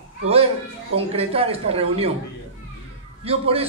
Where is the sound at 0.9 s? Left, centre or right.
Centre.